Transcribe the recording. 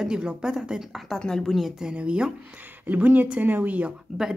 Développات عطاتنا البنية الثانوية. البنية الثانوية بعد.